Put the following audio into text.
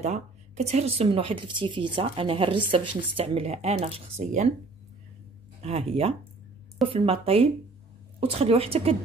كتهرسوا من واحد الفتيفيته، أنا هرستها باش نستعملها أنا شخصيا. ها هي في الماء طيب، وتخليوها حتى.